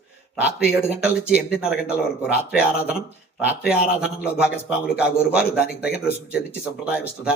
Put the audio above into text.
రాత్రి 7 గంటల నుంచి 8:30 గంటల వరకు రాత్రి ఆరాధనం. రాత్రి ఆరాధనలో భాగస్వాములు కాగోరు వారు దానికి తగిన రుసుము చెల్లించి సంప్రదాయ వస్త్రధారణ.